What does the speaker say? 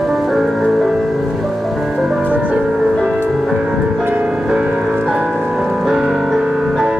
(no speech)